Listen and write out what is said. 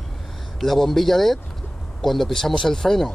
La bombilla LED, cuando pisamos el freno,